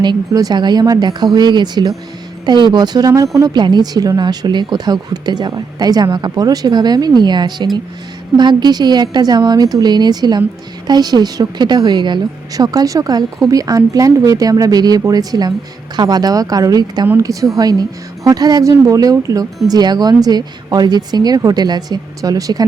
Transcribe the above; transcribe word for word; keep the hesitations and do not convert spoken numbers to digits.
অনেকগুলো জায়গায় আমার দেখা হয়ে গেছিলো, তাই এবছর আমার কোনো প্ল্যানই ছিল না আসলে কোথাও ঘুরতে যাওয়ার। তাই জামা কাপড়ও সেভাবে আমি নিয়ে আসিনি। ভাগ্যিস এই একটা জামা আমি তুলে এনেছিলাম, তাই শেষ রক্ষেটা হয়ে গেল। সকাল সকাল খুবই আনপ্ল্যান্ড ওয়েতে আমরা বেরিয়ে পড়েছিলাম। খাওয়া দাওয়া কারোরই তেমন কিছু হয়নি। হঠাৎ একজন বলে উঠল, জিয়াগঞ্জে অরিজিৎ সিংয়ের হোটেল আছে, চলো সেখানে।